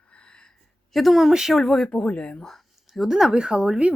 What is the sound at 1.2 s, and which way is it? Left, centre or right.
Speech, centre.